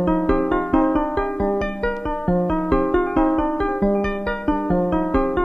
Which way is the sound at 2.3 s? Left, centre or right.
Centre.